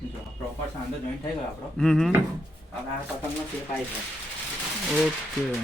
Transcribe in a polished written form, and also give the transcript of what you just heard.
જો, proper સાંધો joint થઈ ગયો આપણો. હમ હમ હવે આ પતંગનો શેપ આવી ગયો. ઓકે.